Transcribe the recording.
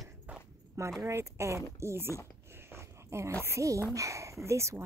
Moderate and easy. And I think this one.